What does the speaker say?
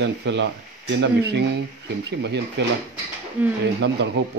An fel a, tin a mihring hrim hrim ah hian fel a, hnam dang ho pawh.